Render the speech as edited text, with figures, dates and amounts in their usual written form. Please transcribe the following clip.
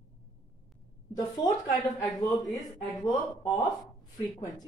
The fourth kind of adverb is adverb of frequency.